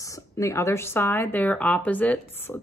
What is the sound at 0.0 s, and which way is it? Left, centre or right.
Speech, centre.